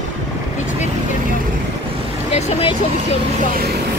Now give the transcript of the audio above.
Hiçbir fikrim yok. Yaşamaya çalışıyorum şu an.